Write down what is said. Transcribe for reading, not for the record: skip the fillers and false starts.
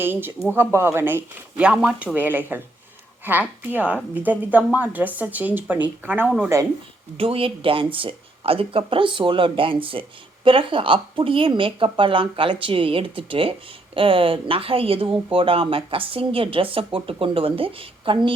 Change, முகபாவனை, ஏமாற்று வேலைகள். ஹாப்பியாக விதவிதமாக ட்ரெஸ்ஸை சேஞ்ச் பண்ணி கணவனுடன் டூயட் டான்ஸு, அதுக்கப்புறம் சோலோ டான்ஸு, பிறகு அப்படியே மேக்கப்பெல்லாம் கலைச்சி எடுத்துட்டு நகை எதுவும் போடாமல் கசங்கிய ட்ரெஸ்ஸை போட்டு கொண்டு வந்து கண்ணீர்.